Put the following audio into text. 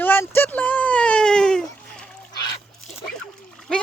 วันจุดเลย วิ่ง